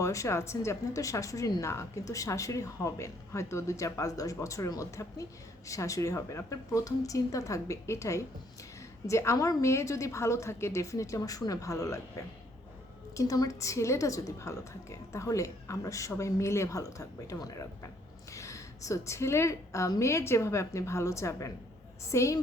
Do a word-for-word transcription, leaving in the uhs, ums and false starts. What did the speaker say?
বয়সে আছেন যে আপনি তো শাশুড়ি না, কিন্তু শাশুড়ি হবেন, হয়তো দুই চার পাঁচ দশ বছরের মধ্যে আপনি শাশুড়ি হবেন। আপনার প্রথম চিন্তা থাকবে এটাই যে আমার মেয়ে যদি ভালো থাকে ডেফিনেটলি আমার শুনে ভালো লাগবে, কিন্তু আমার ছেলেটা যদি ভালো থাকে তাহলে আমরা সবাই মিলে ভালো থাকবো, এটা মনে রাখবেন। সো ছেলের মেয়ের যেভাবে আপনি ভালো চাবেন সেম।